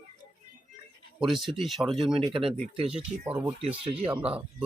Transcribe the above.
পরিস্থিতি সরজমিন এখানে দেখতে এসেছি। পরবর্তী স্টেজে আমরা।